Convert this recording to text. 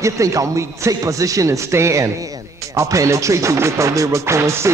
You think I'm weak? Take position and stand. I'll penetrate you with a lyrical incision.